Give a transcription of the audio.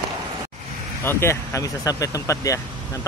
Okey, kami sudah sampai tempat dia. Nampak?